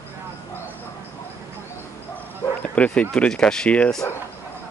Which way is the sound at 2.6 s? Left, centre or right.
Centre.